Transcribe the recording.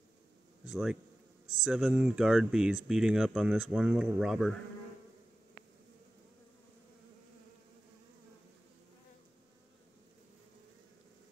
There's like 7 guard bees beating up on this one little robber.